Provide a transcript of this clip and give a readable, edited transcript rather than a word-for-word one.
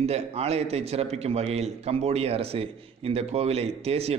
இந்த ஆலயத்தை சிறப்பிக்கும் வகையில் கம்போடிய அரசு இந்த கோவிலை தேசிய